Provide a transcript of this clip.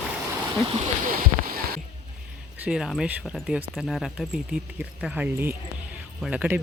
ಶ್ರೀ ರಾಮೇಶ್ವರ ದೇವಸ್ಥಾನ, ರಥಬೀದಿ, ತೀರ್ಥಹಳ್ಳಿ. ಒಳಗಡೆ.